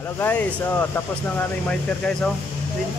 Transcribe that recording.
Hello guys, oh, tapos na ang aming miter guys, oh.